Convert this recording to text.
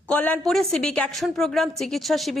কল্যাণপুরে civic action programme চিকিৎসা শিবির।